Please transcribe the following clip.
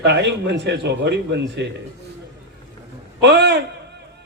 Time બનશે, ચોઘડિયું બનશે, પણ.